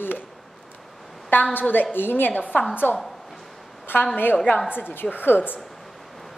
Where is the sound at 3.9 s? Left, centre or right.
Left.